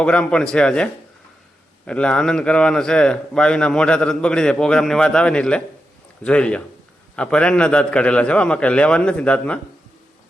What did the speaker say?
Programme પણ છે આજે, એટલે આનંદ કરવાનો છે. બાવીના મોઢા તરત બગડી જાય પ્રોગ્રામની વાત આવે ને એટલે. જોઈ લ્યો, આ પરેણના દાંત કાઢેલા છે હો, આમાં કંઈ લેવાનું નથી દાંતમાં.